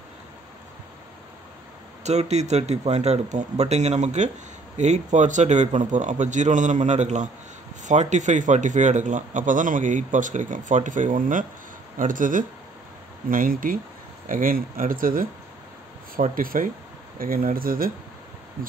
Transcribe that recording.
30 30 பாயிண்ட்டாக எடுப்போம். பட் இங்கே நமக்கு 8 பார்ட்ஸாக டிவைட் பண்ண போகிறோம். அப்போ 0லேருந்து நம்ம என்ன எடுக்கலாம்? 45 45 எடுக்கலாம். அப்போ தான் நமக்கு 8 பார்ட்ஸ் கிடைக்கும். 45 1, அடுத்தது 90, அகைன் அடுத்தது 45, அகைன் அடுத்தது.